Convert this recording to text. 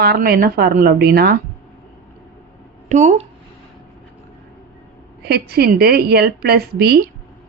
Formula என்ன formula அப்படின்னா 2 h into L plus B.